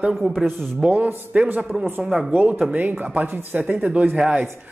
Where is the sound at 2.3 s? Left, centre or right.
Right.